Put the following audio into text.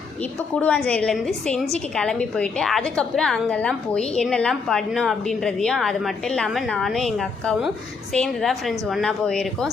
இப்போ கூடுவாஞ்சேரியிலேருந்து செஞ்சிக்கு கிளம்பி போயிட்டு அதுக்கப்புறம் அங்கெல்லாம் போய் என்னெல்லாம் பண்ணோம் அப்படின்றதையும், அது மட்டும் இல்லாமல் நானும் எங்கள் அக்காவும் சேர்ந்து தான் ஃப்ரெண்ட்ஸ் ஒன்றா போயிருக்கோம்.